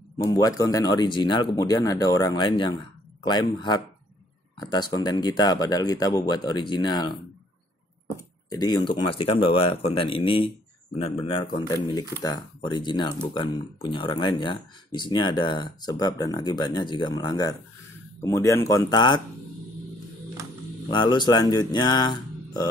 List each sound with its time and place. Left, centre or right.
0.2 s speech: centre
8.5 s speech: centre
20.9 s speech: centre